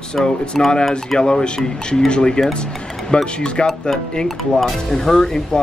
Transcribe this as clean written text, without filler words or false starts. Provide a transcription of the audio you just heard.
So it's not as yellow as she usually gets, but she's got the ink blots, and her ink blot.